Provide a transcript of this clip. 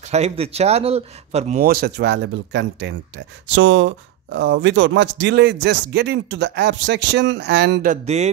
Subscribe the channel for more such valuable content. So without much delay, just get into the app section and there